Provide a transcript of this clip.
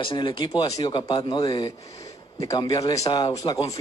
En el equipo ha sido capaz, ¿no?, de cambiarle la confianza.